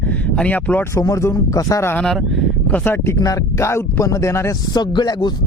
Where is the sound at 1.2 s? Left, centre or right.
Left.